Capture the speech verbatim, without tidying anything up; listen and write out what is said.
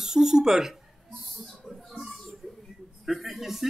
Sous-sous-page. Je clique ici.